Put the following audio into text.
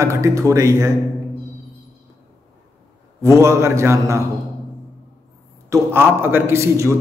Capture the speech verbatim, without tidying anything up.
घटित हो रही है वो अगर जानना हो तो आप अगर किसी ज्योतिष।